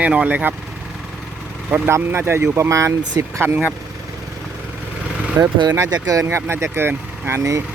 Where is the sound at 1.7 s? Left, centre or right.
Right.